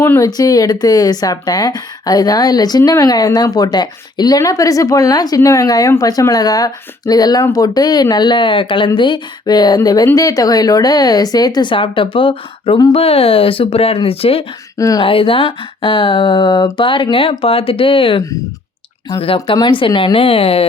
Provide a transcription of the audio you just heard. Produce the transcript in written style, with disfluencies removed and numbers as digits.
வச்சு எடுத்து சாப்பிட்டேன். அதுதான். இல்லை சின்ன வெங்காயம் தான் போட்டேன். இல்லைன்னா பெருசு போடலாம். சின்ன வெங்காயம், பச்சை மிளகா இதெல்லாம் போட்டு நல்லா கலந்து அந்த வெந்தய தொகையலோடு சேர்த்து சாப்பிட்டப்போ ரொம்ப சூப்பராக இருந்துச்சு. அதுதான் பாருங்கள், பார்த்துட்டு கமெண்ட்ஸ் என்னன்னு.